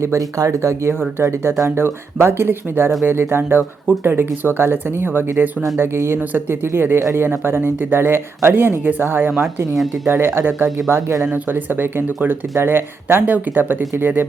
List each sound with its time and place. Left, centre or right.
0.2 s speech: right
9.7 s speech: centre
10.1 s speech: right
11.3 s speech: right